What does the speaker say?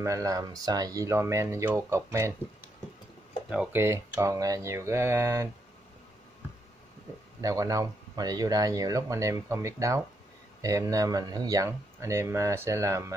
Làm xài di lo men vô cột men ok. Còn nhiều cái đầu cà nông mà để vô đây nhiều lúc anh em không biết đáo thì hôm nay mình hướng dẫn anh em sẽ làm.